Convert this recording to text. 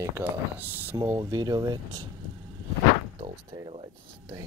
Make a small video of it. Those taillights, they